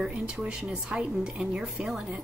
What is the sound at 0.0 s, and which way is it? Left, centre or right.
A woman's voice, centre.